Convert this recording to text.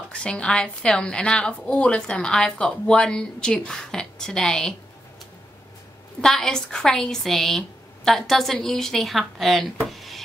Unboxing I've filmed, and out of all of them I've got one duplicate today. That is crazy. That doesn't usually happen.